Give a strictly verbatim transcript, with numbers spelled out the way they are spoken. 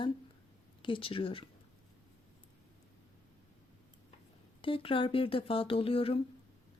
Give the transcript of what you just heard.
Geçiriyorum. Tekrar bir defa doluyorum.